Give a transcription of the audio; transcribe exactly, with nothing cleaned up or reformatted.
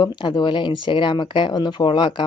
അതുപോലെ ഇൻസ്റ്റാഗ്രാമൊക്കെ ഒന്ന് ഫോളോ ആക്കാൻ.